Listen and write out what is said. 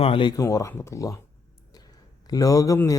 അലൈക്കും വറഹ്മത്തുള്ളാഹി. ലോകം.